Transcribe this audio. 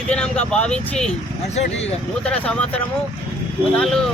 దినంగా భావించి నూతన సంవత్సరము మొదలు.